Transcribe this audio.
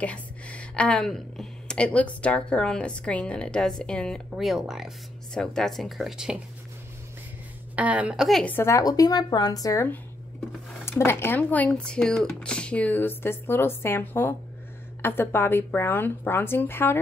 Guess. It looks darker on the screen than it does in real life, so that's encouraging. Okay, so that will be my bronzer, but I am going to choose this little sample of the Bobbi Brown bronzing powder.